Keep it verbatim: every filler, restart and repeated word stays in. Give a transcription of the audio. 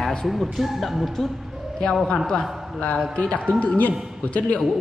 Xuống một chút, đậm một chút, theo hoàn toàn là cái đặc tính tự nhiên của chất liệu gỗ.